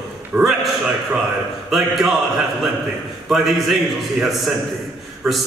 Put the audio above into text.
Wretch, I cried, thy God hath lent thee, by these angels he hath sent thee.